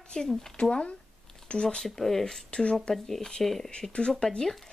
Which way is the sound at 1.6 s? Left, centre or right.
Centre.